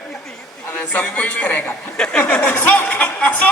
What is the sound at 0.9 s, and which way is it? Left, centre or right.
Speech, left.